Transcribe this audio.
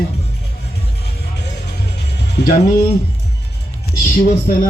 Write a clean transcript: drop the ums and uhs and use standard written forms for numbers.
ज्यांनी Shiv Sena.